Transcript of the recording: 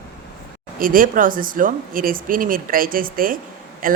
ఇదే ప్రాసెస్లో ఈ రెసిపీని మీరు ట్రై చేస్తే ఎలా